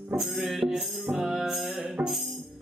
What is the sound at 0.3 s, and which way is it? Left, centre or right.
Music, centre.